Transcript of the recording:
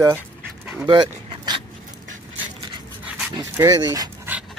But he's fairly.